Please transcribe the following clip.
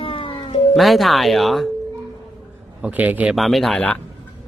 ไม่ให้ถ่ายเหรอ โอเคโอเคป้าไม่ถ่ายละ